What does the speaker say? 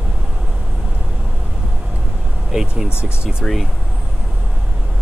1863.